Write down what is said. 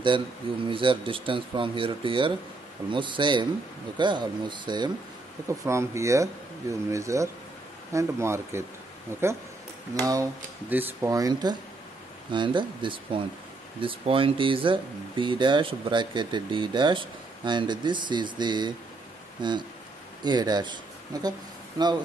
Then you measure distance from here to here, almost same. Okay, almost same. Okay, from here you measure and mark it. Okay, now this point and this point. This point is B dash bracket D dash, and this is the A dash. Okay, now.